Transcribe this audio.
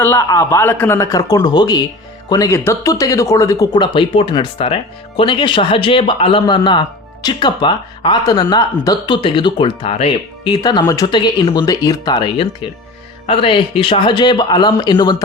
ಆ ಬಾಲಕನನ್ನ ಕರ್ಕೊಂಡು ಹೋಗಿ ಕೊನೆಗೆ ದತ್ತು ತೆಗೆದುಕೊಳ್ಳೋದಕ್ಕೂ ಕೂಡ ಪೈಪೋಟಿ ನಡೆಸ್ತಾರೆ. ಕೊನೆಗೆ ಶಹಜೇಬ್ ಅಲಂನ ಚಿಕ್ಕಪ್ಪ ಆತನನ್ನ ದತ್ತು ತೆಗೆದುಕೊಳ್ತಾರೆ, ಈತ ನಮ್ಮ ಜೊತೆಗೆ ಇನ್ನು ಮುಂದೆ ಇರ್ತಾರೆ ಅಂತ ಹೇಳಿ. ಆದರೆ ಈ ಶಹಜೇಬ್ ಅಲಂ ಎನ್ನುವಂಥ